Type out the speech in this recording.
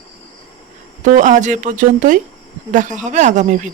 তো আজ এ পর্যন্তই, দেখা হবে আগামী ভিডিও।